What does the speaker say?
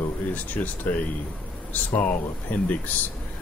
Is just a small appendix.